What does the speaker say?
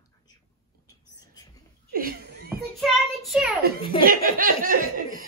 Trying to chew.